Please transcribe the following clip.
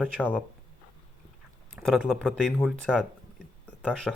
Втратила проти Інгульця та.